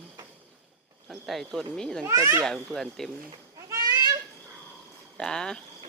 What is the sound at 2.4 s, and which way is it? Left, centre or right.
Speech, centre.